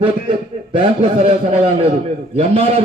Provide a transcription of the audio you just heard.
పోతే బ్యాంకులో సరైన సమాధానం లేదు. ఎంఆర్ఆర్.